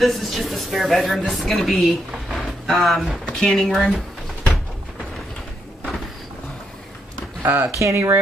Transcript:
This is just a spare bedroom. This is going to be canning room.